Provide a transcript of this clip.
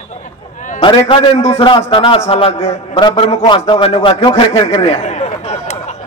अरे एक दिन दूसरा हंसता ना अच्छा लग गए, बराबर में को हंसता होगा, न्यू कहा, "क्यों खर खर कर रहा है?"